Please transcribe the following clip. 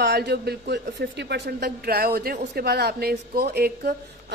बाल जो बिल्कुल 50% तक ड्राई हो जाए, उसके बाद आपने इसको एक